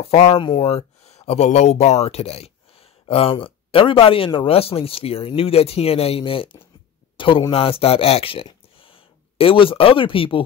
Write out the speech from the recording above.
Far more of a low bar today. Everybody in the wrestling sphere knew that TNA meant total nonstop action. It was other people.